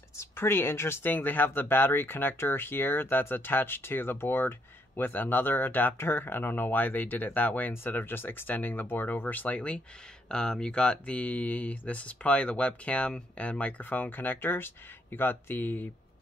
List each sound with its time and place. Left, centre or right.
0.4 s speech: left
7.7 s speech: left
10.2 s speech: centre; by 15.9 s left